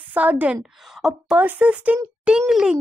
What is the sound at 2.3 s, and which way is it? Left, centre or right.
Speech, centre.